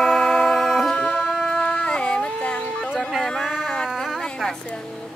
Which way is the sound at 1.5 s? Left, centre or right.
Left.